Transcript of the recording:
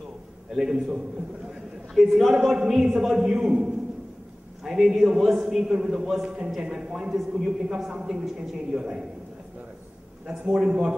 I let him sow. It's not about me, it's about you. I may be the worst speaker with the worst content. My point is, could you pick up something which can change your life? That's more important.